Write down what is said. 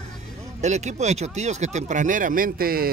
El equipo de Chotillos que tempraneramente